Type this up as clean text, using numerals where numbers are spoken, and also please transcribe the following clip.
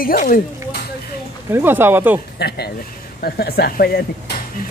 Ikaw eh. Ano ba asawa to? Asawa yan eh.